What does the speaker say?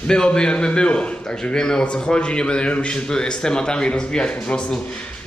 Byłoby jakby było. Także wiemy, o co chodzi, nie będziemy się tutaj z tematami rozwijać, po prostu.